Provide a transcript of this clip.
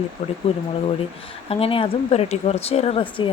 മല്ലിപ്പൊടി, കുരുമുളക് പൊടി, അങ്ങനെ അതും പുരട്ടി കുറച്ച് നേരം റെസ്റ്റ് ചെയ്യാൻ.